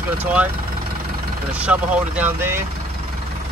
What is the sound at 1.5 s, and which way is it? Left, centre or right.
Speech, centre.